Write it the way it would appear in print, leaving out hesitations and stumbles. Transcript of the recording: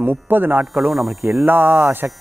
30 நாட்களும் நம்மளுக்கு எல்லா சக்தி.